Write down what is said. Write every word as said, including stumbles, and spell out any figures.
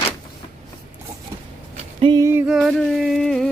이거를.